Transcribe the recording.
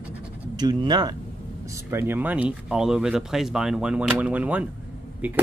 Do not spread your money all over the place buying 1, 1, 1, 1, 1. Because